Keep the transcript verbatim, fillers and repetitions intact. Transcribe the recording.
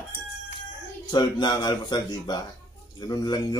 Solve na ang almusal, di ba? Ganun lang yun.